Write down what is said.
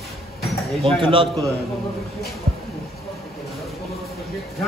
Kontrollü at kullanıyorum.